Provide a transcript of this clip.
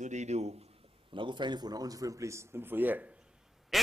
No dey dey o. Wuna go find yi for wuna own different place, no be for here.